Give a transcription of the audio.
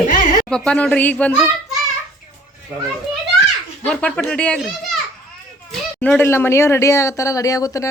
ಪಪ್ಪ ನೋಡ್ರಿ ಈಗ ಬಂದ್ರು. ಬೋರ್ ಪಟ್ ಪಟ್ ರೆಡಿ ಆಗ್ರಿ. ನೋಡ್ರಿ, ನಮ್ಮ ಮನೆಯವ್ರು ರೆಡಿ ಆಗತ್ತಾರ. ರೆಡಿ ಆಗುತ್ತಾರ.